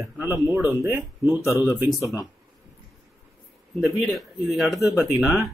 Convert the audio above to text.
அதனால் மோடு வந்து 160 அப்படின்னு சொல்கிறோம். இந்த வீடு இதுக்கு அடுத்தது பார்த்தீங்கன்னா